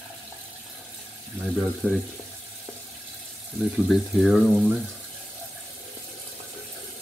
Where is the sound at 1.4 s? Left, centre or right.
Centre.